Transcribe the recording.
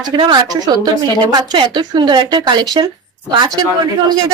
গ্রাম 870 মিলিতে পাচ্ছ এত সুন্দর একটা কালেকশন। তো আজকের কোয়ান্টিটি অনুযায়ী।